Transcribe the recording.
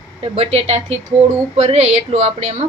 બટેટાથી થોડું ઉપર રહે એટલું આપણે એમાં.